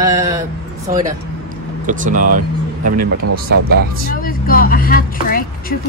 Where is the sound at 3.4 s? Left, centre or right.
Right.